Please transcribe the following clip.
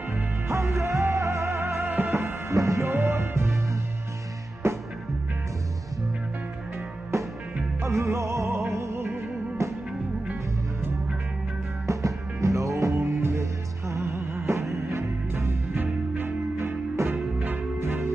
Hunger for your touch, a long, lonely time.